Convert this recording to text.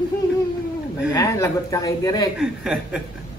Ayan, lagot ka kay Direk.